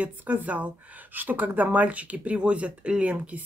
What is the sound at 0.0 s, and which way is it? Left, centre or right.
Speech, right.